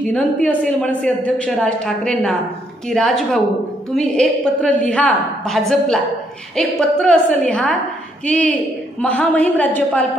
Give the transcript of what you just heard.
विनंती असेल मनसे अध्यक्ष राज ठाकरेंना की राजभाऊ, तुम्ही एक पत्र लिहा भाजपला, एक पत्र असं लिहा की महामहिम राज्यपाल.